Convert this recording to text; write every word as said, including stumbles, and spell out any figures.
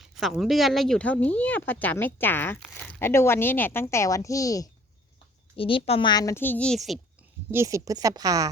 สองเดือนแล้วอยู่เท่านี้พ่อจ๋าแม่จ๋าแล้วดูวันนี้เนี่ยตั้งแต่วันที่ อีนี้ประมาณวันที่ยี่สิบ ยี่สิบพฤษภา